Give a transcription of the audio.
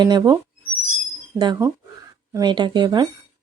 নেব। দেখো আমি এটাকে এবার।